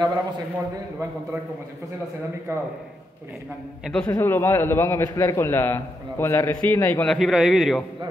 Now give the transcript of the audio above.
Abramos el molde, lo va a encontrar como si fuese la cerámica original. Entonces eso lo van a mezclar con la resina y con la fibra de vidrio.